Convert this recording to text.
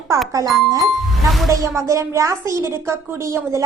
பார்க்கலாங்க. நம்முடைய மகரம் ராசியில் இருக்கக்கூடிய.